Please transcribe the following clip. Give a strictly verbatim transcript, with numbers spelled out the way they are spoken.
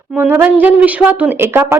मनोरंजन विश्वातून एका.